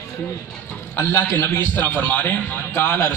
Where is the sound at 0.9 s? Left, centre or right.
Left.